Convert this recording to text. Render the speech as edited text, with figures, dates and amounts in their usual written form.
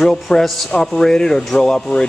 Drill press operated or drill operated.